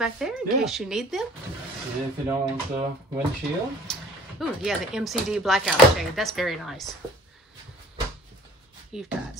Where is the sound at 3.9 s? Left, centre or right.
Centre.